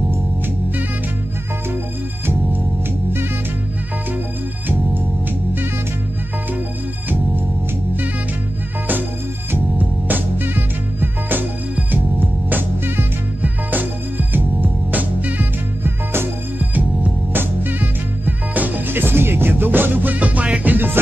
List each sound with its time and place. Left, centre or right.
9.5 s music: right
16.5 s music: right
20.7 s music: right